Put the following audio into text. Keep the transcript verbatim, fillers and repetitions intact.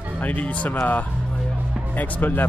I need to use some uh, expert level.